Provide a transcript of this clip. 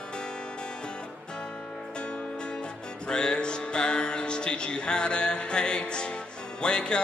Press barons teach you how to hate. Wake up.